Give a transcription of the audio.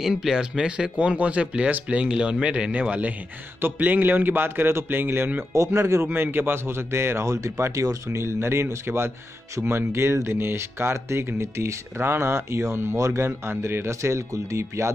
इन players में से कौन कौन से प्लेयर्स प्लेइंग 11 में रहने वाले हैं। तो प्लेइंग 11 की बात करें तो प्लेइंग 11 में ओपनर के रूप में इनके पास हो सकते हैं राहुल त्रिपाठी और सुनील नरीन। उसके बाद Shubman Gill, Dinesh Karthik, Nitish Rana, Eoin Morgan, Andre Russell, Kuldeep Yadav.